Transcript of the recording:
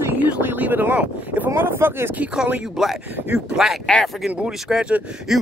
Usually leave it alone. If a motherfucker is keep calling you black African booty scratcher, you